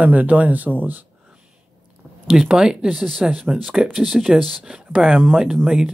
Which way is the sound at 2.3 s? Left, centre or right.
Centre.